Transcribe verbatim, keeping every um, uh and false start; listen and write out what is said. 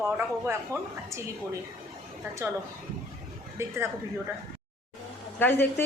পরোটা করবো এখন আর চিলি পনির। তা চলো দেখতে থাকো ভিডিওটা। গাইস, দেখতে।